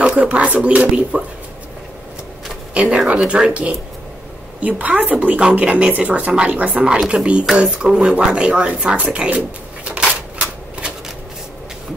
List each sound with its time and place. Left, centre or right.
0.0 s speech: right
2.7 s speech: centre